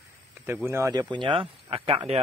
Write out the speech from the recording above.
Kita guna dia punya akar dia.